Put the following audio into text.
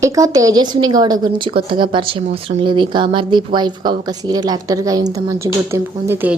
ఇక తేజస్విని గౌడ గురించి కొత్తగా పరిచయం అవసరం లేదు. ఇక అమర్దీప్ వైఫ్గా ఒక సీరియల్ యాక్టర్గా ఎంత మంచి గుర్తింపు ఉంది.